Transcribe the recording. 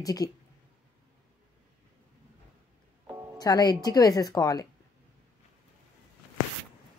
ఎడ్జికి, చాలా ఎడ్జికి వేసేసుకోవాలి.